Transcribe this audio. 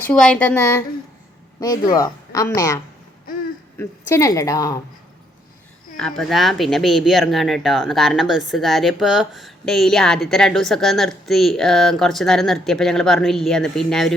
Shoe വാങ്ങി തന്ന് മേതുവോ അമ്മയാ? അച്ഛനല്ലടാ. അപ്പോൾ ദാ പിന്നെ ബേബി ഇറങ്ങുകയാണ് കേട്ടോ. കാരണം ബസ്സുകാരിപ്പോൾ ഡെയിലി ആദ്യത്തെ 2 ദിവസമൊക്കെ നിർത്തി, കുറച്ച് നേരം നിർത്തിയപ്പോൾ ഞങ്ങൾ പറഞ്ഞു ഇല്ലയെന്ന്. പിന്നെ അവർ.